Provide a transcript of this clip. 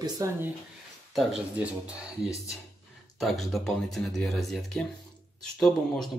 Описании. Также здесь вот есть также дополнительно две розетки, чтобы можно